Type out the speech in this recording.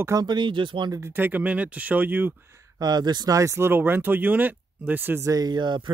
Company, just wanted to take a minute to show you this nice little rental unit. This is a